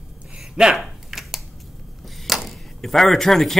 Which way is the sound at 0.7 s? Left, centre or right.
Centre.